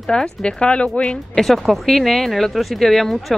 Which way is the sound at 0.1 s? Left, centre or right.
Centre.